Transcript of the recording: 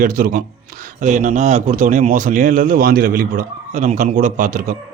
எடுத்திருக்கோம். அது என்னென்னா கொடுத்த உடனே மோஷன்லேயும் இல்லை வாந்தியில் வெளிப்படும். அது நம்ம கண் கூட பார்த்துருக்கோம்.